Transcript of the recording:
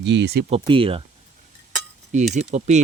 20 กว่าปีแล้ว 20 กว่าปี